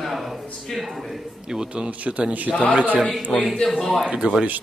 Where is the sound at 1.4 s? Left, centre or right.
Right.